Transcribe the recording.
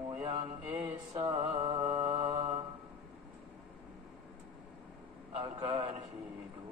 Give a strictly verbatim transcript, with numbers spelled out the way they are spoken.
Yang Esa, agar hidup.